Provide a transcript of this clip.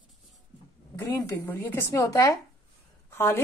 Green pigment ये किसमें होता है? खाली।